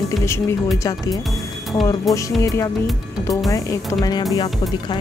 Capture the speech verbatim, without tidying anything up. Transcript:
Ventilation भी हो जाती है। और वॉशिंग एरिया भी दो है, एक तो मैंने अभी आपको दिखाया।